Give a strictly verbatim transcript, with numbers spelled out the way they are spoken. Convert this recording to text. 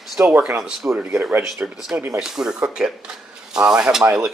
Still working on the scooter to get it registered, but this is gonna be my scooter cook kit. Uh, I have my